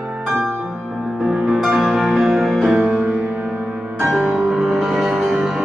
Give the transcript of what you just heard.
(no speech)